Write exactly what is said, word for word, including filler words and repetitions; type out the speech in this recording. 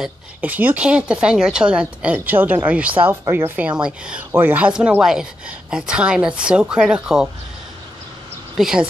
If you can't defend your children, uh, children or yourself or your family or your husband or wife at a time that's so critical, because